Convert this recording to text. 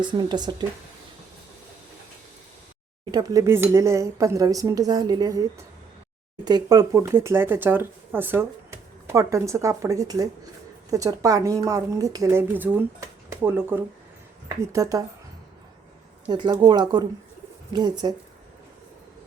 20 मिनटासाठी. पीठ आपले भिजलेले आहे, 15-20 मिनटं झालेले आहेत. इथे एक पळपूट घेतला आहे, त्याच्यावर असं कॉटनचं कापड घेतलं आहे, त्याच्यावर पाणी मारून घेतलेलं आहे भिजवून ओलं करून. इथं आता यातला गोळा करून घ्यायचा आहे.